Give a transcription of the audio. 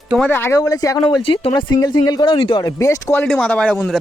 তোমাদের আগেও বলেছি, এখনও বলছি, তোমরা সিঙ্গেল সিঙ্গেল করেও নিতে পারো। বেস্ট কোয়ালিটি মাদা পায়রা বন্ধুরা।